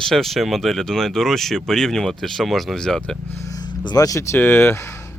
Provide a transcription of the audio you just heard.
Дешевшої моделі до найдорожчої порівнювати, що можна взяти. Значить,